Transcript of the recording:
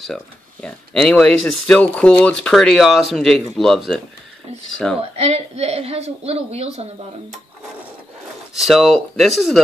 So, yeah. Anyways, it's still cool. It's pretty awesome. Jacob loves it. It's cool. And it has little wheels on the bottom. So, this is the